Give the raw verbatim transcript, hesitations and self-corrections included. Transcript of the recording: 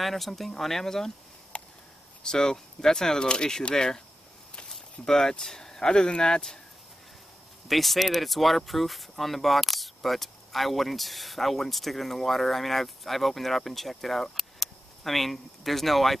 Or something on Amazon. So that's another little issue there. But other than that, they say that it's waterproof on the box, but I wouldn't I wouldn't stick it in the water. I mean, I've I've opened it up and checked it out. I mean, there's no I